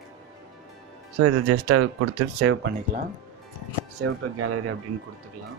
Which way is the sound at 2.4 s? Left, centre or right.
Right.